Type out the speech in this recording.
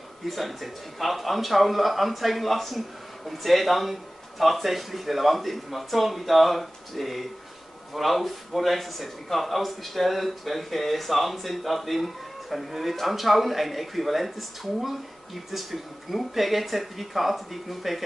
Hier so ein Zertifikat anzeigen lassen und sehe dann tatsächlich relevante Informationen, wie da worauf wurde eigentlich das Zertifikat ausgestellt, welche Sachen sind da drin. Das kann ich mir mit anschauen. Ein äquivalentes Tool gibt es für die GnuPG-Zertifikate, die GnuPG.